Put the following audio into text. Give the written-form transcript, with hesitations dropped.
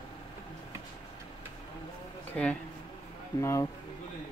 Okay, now.